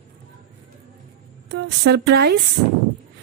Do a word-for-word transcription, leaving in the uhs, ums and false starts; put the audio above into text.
तो सरप्राइज।